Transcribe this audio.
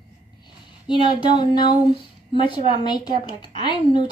You know, don't know much about makeup. Like, I'm new.